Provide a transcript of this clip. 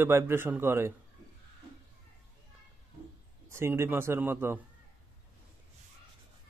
Vibration করে চিংড়ি মাছের মতো।